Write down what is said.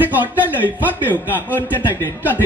Sẽ có đôi lời phát biểu cảm ơn chân thành đến toàn thể.